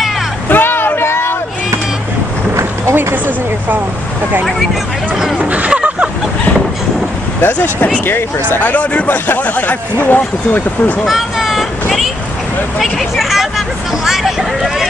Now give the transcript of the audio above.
Throw down! Oh wait, this isn't your phone. Okay, never mind. That was actually kind of scary for a second. I know, dude, but I flew off into like the first one. Ready? Take a picture as I'm sliding.